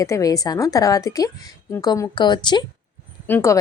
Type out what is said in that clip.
అయితే వేసాను. తర్వాతకి ఇంకో ముక్క వచ్చి ఇంకో.